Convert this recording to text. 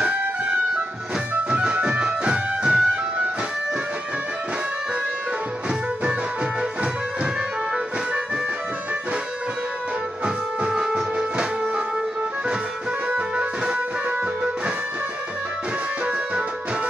(no speech)